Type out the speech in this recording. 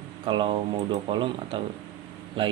Kalau mau dua kolom atau.